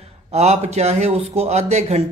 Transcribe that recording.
आप चाहे उसको आधे घंटे।